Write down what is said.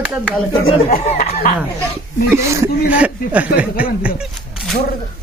झालं, कट झालं. नाही, तुम्ही ना ते फुकायचं करा ना तिथं.